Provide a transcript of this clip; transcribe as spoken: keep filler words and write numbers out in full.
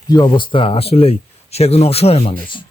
কি অবস্থা, আসলেই সে একজন অসহায় মানুষ।